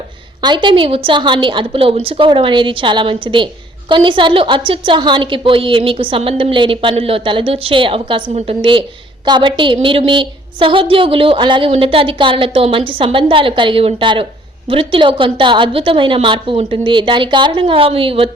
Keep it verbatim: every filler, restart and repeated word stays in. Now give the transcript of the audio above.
అయితే మీ ఉత్సాహాన్ని అదుపులో ఉంచుకోవడం అనేది చాలా మంచిది. కొన్నిసార్లు అత్యుత్సాహానికి పోయి మీకు సంబంధం లేని పనుల్లో తలదూర్చే అవకాశం ఉంటుంది. కాబట్టి మీరు మీ సహోద్యోగులు అలాగే ఉన్నతాధికారులతో మంచి సంబంధాలు కలిగి ఉంటారు. వృత్తిలో కొంత అద్భుతమైన మార్పు ఉంటుంది. దాని కారణంగా మీ.